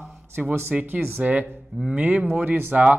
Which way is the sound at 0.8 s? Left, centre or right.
Right.